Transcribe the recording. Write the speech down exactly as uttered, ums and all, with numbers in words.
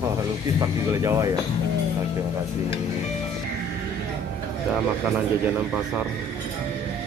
Oh, lukis pakai gula Jawa ya. Oke, makasih. Kita makanan jajanan pasar.